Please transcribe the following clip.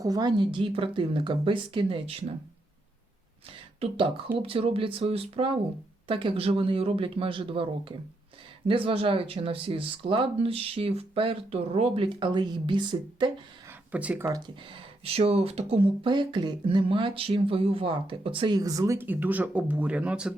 Дій противника безкінечне. Тут так, хлопці роблять свою справу, так як же вони її роблять майже 2 роки. Незважаючи на всі складнощі, вперто роблять, але їх бісить те по цій карті, що в такому пеклі нема чим воювати. Оце їх злить і дуже обурює. Ну, це